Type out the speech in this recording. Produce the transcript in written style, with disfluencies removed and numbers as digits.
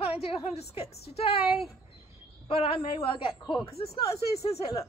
Try and do 100 skips today, but I may well get caught because it's not as easy as it looks.